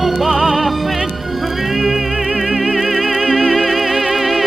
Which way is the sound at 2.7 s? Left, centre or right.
Centre.